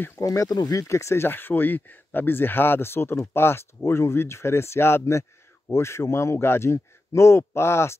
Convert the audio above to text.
Comenta no vídeo o que vocês achou aí da bezerrada solta no pasto. Hoje um vídeo diferenciado, né? Hoje filmamos o gadinho no pasto.